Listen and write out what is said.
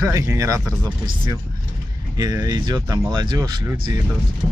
Генератор запустил. И идет там молодежь, люди идут.